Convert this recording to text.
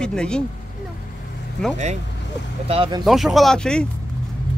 De neguinho? Não. Não? Hein? Eu tava vendo. Dá um chocolate aí.